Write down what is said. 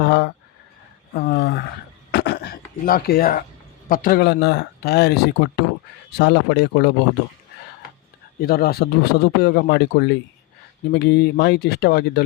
ಇಲಾಖೆಯ ಪತ್ರಗಳನ್ನು ತಯಾರಿಸಿಕೊಟ್ಟು ಸಾಲ ಪಡೆದುಕೊಳ್ಳಬಹುದು. ಇದರ ಸದುಪಯೋಗ ಮಾಡಿಕೊಳ್ಳಿ. ನಿಮಗೆ ಈ ಮಾಹಿತಿ ಇಷ್ಟವಾಗಿದ್ದಲ್ಲಿ.